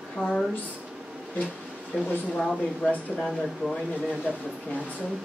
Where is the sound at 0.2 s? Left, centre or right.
Left.